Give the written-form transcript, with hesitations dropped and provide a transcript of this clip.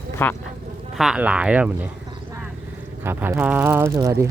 พระหลายแล้วมันเนี่ย ครับพระครับสวัสดี